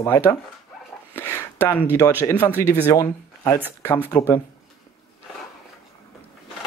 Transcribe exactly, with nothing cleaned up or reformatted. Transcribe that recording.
Weiter. Dann die deutsche Infanteriedivision als Kampfgruppe.